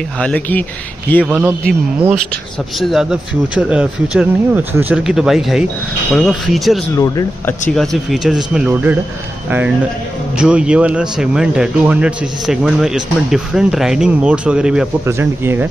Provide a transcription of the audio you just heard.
हालांकि ये one of the most सबसे ज़्यादा फ्यूचर नहीं, फ्यूचर की तो बाइक है ही, बोलूँगा फीचर्स लोडेड, अच्छी खासी फीचर्स इसमें लोडेड है। एंड जो ये वाला सेगमेंट है 200 cc segment में, इसमें different riding modes वगैरह भी आपको प्रेजेंट किए गए।